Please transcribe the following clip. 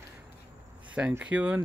Thank you.